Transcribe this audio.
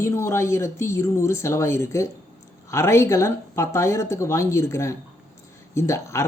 11,200 செலவாயிருக்கு. அரைகலன் 10,000க்கு வாங்கியிருக்கிறேன். இந்த